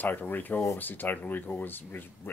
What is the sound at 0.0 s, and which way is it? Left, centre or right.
Speech, left.